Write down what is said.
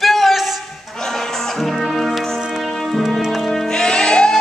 Phyllis!